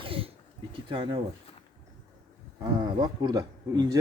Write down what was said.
İki tane var. Ha bak burada. Bu ince.